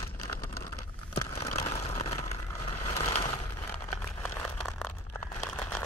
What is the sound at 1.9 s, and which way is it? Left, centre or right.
Vehicle, left.